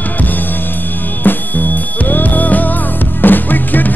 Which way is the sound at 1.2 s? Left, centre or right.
Left.